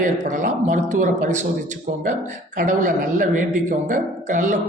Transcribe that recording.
ஏற்படலாம். மருத்துவரை பரிசோதிச்சுக்கோங்க. கடவுளை நல்லா வேண்டிக்கோங்க. நல்ல.